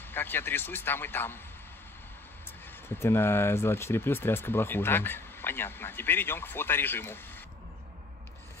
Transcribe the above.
Как я трясусь там и там. Кстати, на S24 Plus тряска была хуже. Итак, понятно. Теперь идем к фоторежиму.